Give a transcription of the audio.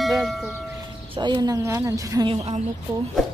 Vlog ko. So, ayun na nga, nandiyan na yung amo ko.